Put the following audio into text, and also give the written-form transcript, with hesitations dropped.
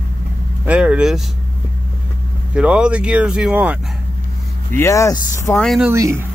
There it is. Get all the gears you want. Yes, finally.